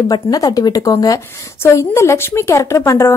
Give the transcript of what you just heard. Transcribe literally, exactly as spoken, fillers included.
பட்டனை தட்டி விட்டுக்கோங்க. ஸோ இந்த லக்ஷ்மி கேரக்டர் பண்றவங்க.